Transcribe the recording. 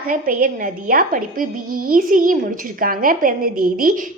பெயர் நதியா, படிப்பு BE ECE முடிச்சிருக்காங்க. பிறந்த தேதி